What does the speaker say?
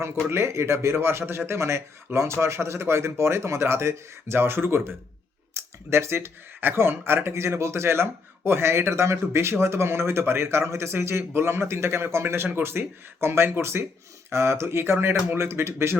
করলে এটা বের হওয়ার সাথে সাথে, মানে লঞ্চ হওয়ার সাথে সাথে কয়েকদিন পরে তোমাদের হাতে যাওয়া শুরু করবে। That's it. এখন আরেকটা কি যেন বলতে চাইলাম, ও হ্যাঁ, এটার দাম একটু বেশি হয়তো বা মনে হইতে পারে। এর কারণ হইতেছে এই যে বললাম না তিনটাকে আমি কম্বিনেশন করছি, কম্বাইন করছি, তো এই কারণে এটার মূল্য একটু বেশি।